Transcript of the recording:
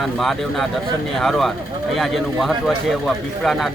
મહાદેવના દર્શનની હારવાર અહીંયા જેનું મહત્ત્વ છે એવું આ પીપળાના.